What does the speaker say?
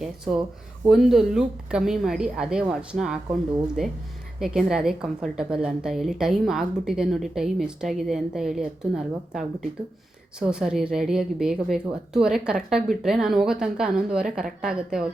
So ಒಂದು loop ಕಮ್ಮಿ ಮಾಡಿ ಅದೇ ವಾಚ್ನ ಹಾಕ್ಕೊಂಡು ಹೋದೆ, ಯಾಕೆಂದರೆ ಅದೇ ಕಂಫರ್ಟಬಲ್ ಅಂತ ಹೇಳಿ. ಟೈಮ್ ಆಗಿಬಿಟ್ಟಿದೆ ನೋಡಿ, ಟೈಮ್ ಎಷ್ಟಾಗಿದೆ ಅಂತ ಹೇಳಿ 10:40 ಆಗಿಬಿಟ್ಟಿತ್ತು. ಸೊ ಸರಿ, ರೆಡಿಯಾಗಿ ಬೇಗ ಬೇಗ 10:30 ಕರೆಕ್ಟಾಗಿ ಬಿಟ್ಟರೆ ನಾನು ಹೋಗೋ ತನಕ 11:30 ಕರೆಕ್ಟಾಗುತ್ತೆ.